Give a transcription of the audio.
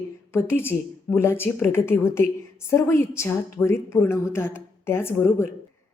पतीची, मुलाची प्रगती होते. सर्व इच्छा त्वरित पूर्ण होतात. त्याचबरोबर.